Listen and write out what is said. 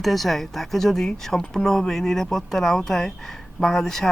চায়, তাকে যদি সম্পূর্ণভাবে নিরাপত্তার আওতায় বাংলাদেশে।